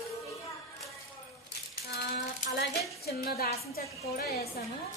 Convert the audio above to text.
అలాగే చిన్న దాల్చిన చెక్క కూడా వేసాను.